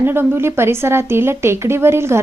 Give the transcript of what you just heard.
डोंबिवली परिसरातील टेकडीवरील.